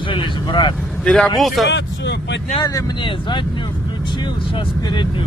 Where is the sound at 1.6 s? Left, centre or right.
Centre.